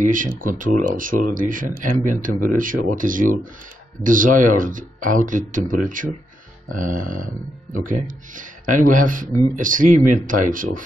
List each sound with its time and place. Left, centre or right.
0.0 s speech: right
8.4 s speech: right